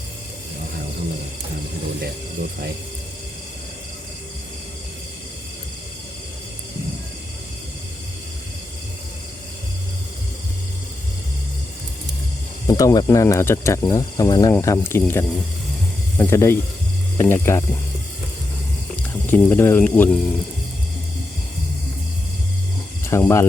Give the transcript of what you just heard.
เอาหางข้างในห้ามให้โดนแดดโดนไฟ มันต้องแบบหน้าหนาวจัดๆเนอะเรามานั่งทำกินกัน มันจะได้อีกบรรยากาศ ทำกินไปด้วยอุ่นๆ ทางบ้าน